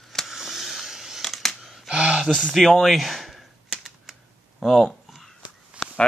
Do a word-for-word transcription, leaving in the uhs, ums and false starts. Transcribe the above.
This is the only... Well, I